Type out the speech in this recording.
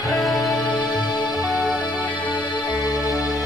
(no speech)